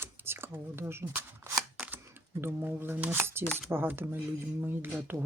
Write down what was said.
Цікаво даже. Домовленості з багатими людьми для того,